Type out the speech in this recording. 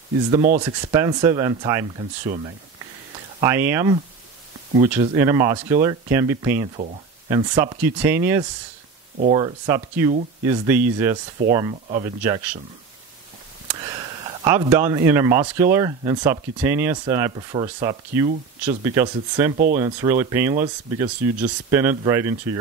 It's the most expensive and time-consuming. IM, which is intramuscular, can be painful, and subcutaneous or subQ is the easiest form of injection. I've done intramuscular and subcutaneous, and I prefer subQ just because it's simple and it's really painless because you just spin it right into your